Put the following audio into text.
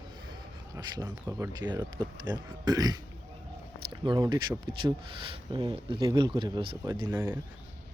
আসলাম কবর জিয়ারত করতে। মোটামুটি সব কিছু লেবেল করে ফেলছে কয়েকদিন আগে।